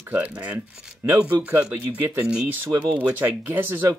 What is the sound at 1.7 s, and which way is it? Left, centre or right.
Speech, right.